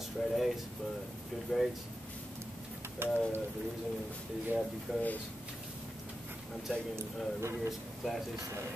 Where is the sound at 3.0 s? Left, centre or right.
Right.